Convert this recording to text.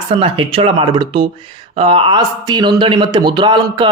ಅನ್ನ ಹೆಚ್ಚಳ ಮಾಡಿಬಿಡ್ತು. ಆಸ್ತಿ ನೋಂದಣಿ ಮತ್ತು ಮುದ್ರಾಂಕ.